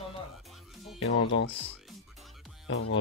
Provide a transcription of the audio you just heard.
Et on lance. Et on